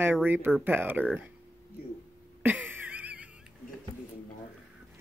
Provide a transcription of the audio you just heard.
Reaper powder. You get to be the martyr.